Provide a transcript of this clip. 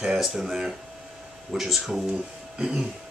Cast in there, which is cool.